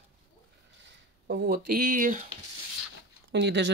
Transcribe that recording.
Вот, и у них даже